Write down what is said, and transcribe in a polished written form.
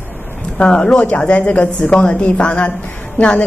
落脚在这个子宫的地方，那。